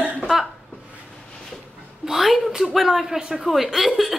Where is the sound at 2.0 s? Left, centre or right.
Centre.